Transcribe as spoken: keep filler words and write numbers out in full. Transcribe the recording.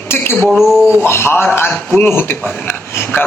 থেকে বড় হার আর কোনো হতে পারে না, কারণ।